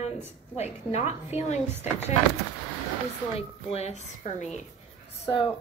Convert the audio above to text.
And like not feeling stitching is like bliss for me. So